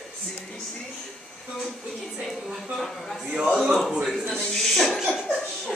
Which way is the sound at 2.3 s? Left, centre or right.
Centre.